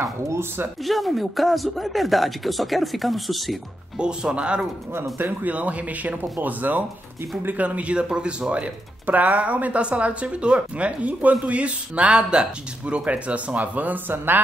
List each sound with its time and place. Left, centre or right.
0.3 s speech: right
0.8 s speech: centre
4.0 s speech: centre
5.2 s speech: right
9.0 s speech: right